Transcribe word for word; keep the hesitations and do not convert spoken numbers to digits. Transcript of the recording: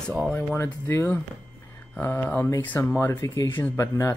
That's all I wanted to do. Uh, I'll make some modifications, but not.